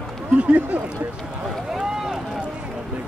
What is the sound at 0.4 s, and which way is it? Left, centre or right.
Speech, right.